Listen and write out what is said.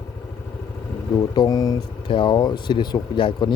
อยู่ตรงแถวสิริสุขใหญ่กว่านี้